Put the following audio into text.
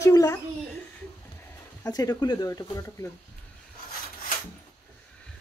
চুলা। আচ্ছা, এটা খুলে দাও, এটা পুরোটা খুলে দাও।